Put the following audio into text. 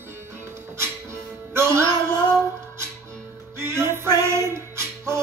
No, I won't be afraid.